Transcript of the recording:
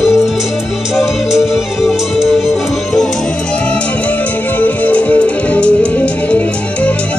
(no speech)